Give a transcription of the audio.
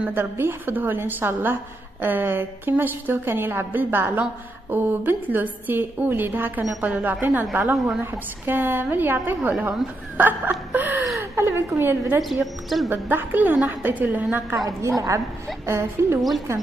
ربي يحفظه لي ان شاء الله. كما شفتوه كان يلعب بالبالون، وبنت لوستي ووليدها كانوا يقولوا له اعطينا البالون، هو ما حبش كامل يعطيه لهم. على بالكم يا البنات يقتل بالضحك. لهنا حطيته لهنا قاعد يلعب. في الأول كان.